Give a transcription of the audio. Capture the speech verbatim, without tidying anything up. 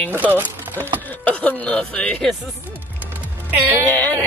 Angle of my face.